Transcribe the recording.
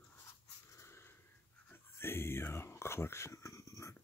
A collection.